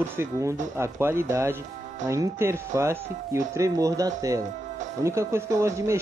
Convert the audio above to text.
Segundo, a qualidade, a interface e o tremor da tela. A única coisa que eu gosto de mexer.